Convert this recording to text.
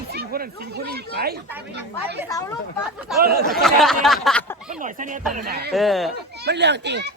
สีคนนั้นสีคนนี้ไป ไปสาวลูกไป เออ มันหน่อยเสน่ห์ตัวนั้นน่ะ เออ มันเรื่องจริง